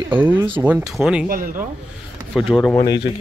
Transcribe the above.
O's 120 for Jordan 1 AJK.